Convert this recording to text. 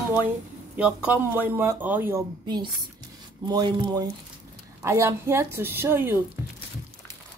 Moi, your corn moi moi or your beans moi moi. I am here to show you.